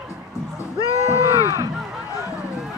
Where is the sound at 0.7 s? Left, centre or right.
Left.